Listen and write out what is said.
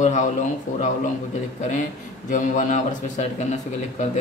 For how long पर click करें। जो हमें 1 आवर्स पे सेट करना है उस पर क्लिक कर।